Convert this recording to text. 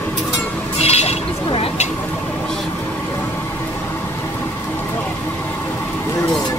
It's correct.